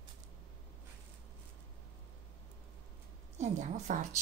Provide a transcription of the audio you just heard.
E andiamo a farci.